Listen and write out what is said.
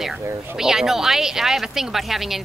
There. But yeah, no, I have a thing about having anything.